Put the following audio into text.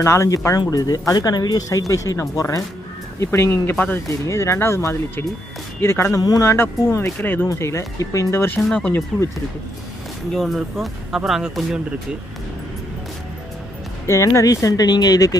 4-5 பழம் கொடுக்குது. அதுக்கான video side by side நான் போடுறேன். இப்போ நீங்கள் இங்கே பார்த்தது தெரியும். இது ரெண்டாவது மாதுளை செடி. இது கடந்த 3 ஆண்டாக பூவும் வைக்கல, எதுவும் செய்யலை. இப்போ இந்த வருஷம் தான் கொஞ்சம் பூ வச்சிருக்கு. இங்கே ஒன்று இருக்கும், அப்புறம் அங்கே கொஞ்சோண்டு இருக்குது. என்ன ரீசன்ட்டு நீங்கள் இதுக்கு